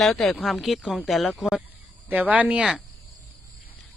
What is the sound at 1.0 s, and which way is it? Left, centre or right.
Speech, centre.